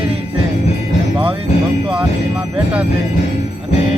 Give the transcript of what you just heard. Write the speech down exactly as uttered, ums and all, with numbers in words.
રહી છે અને ભાવિક ભક્તો આરતીમાં બેઠા છે અને.